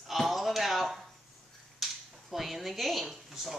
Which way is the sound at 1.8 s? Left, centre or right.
Centre.